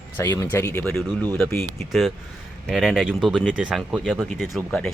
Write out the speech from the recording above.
Saya mencari daripada dulu, tapi kita kadang-kadang dah jumpa benda tersangkut je apa, kita terus buka.